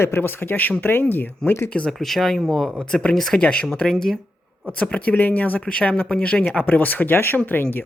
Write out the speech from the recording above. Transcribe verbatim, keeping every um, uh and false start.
При восходящому тренді ми тільки заключаємо, це при нисходящому тренді от сопротивлення заключаємо на понижение, а при восходящому тренді.